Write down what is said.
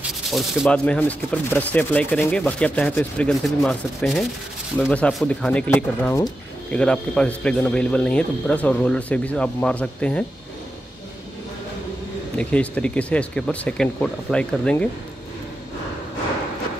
और उसके बाद में हम इसके ऊपर ब्रश से अप्लाई करेंगे। बाकी आप चाहें तो स्प्रे गन से भी मार सकते हैं। मैं बस आपको दिखाने के लिए कर रहा हूँ कि अगर आपके पास spray gun available नहीं है तो ब्रश और रोलर से भी आप मार सकते हैं। देखिए इस तरीके से इसके ऊपर second coat apply कर देंगे।